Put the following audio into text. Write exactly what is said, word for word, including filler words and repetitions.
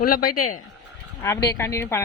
உள்ளே போயிட்டு அப்படியே கண்டினியூ பண்ண.